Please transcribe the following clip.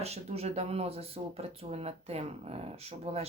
Дуже давно ЗСУ працює над тим, щоб Олешки